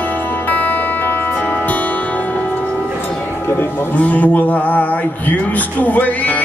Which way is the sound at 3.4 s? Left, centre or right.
Left.